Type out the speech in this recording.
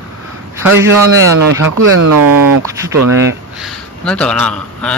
最初はね、100円の靴とね、何だったかな。